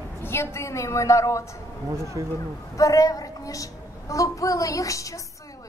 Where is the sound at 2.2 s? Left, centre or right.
Right.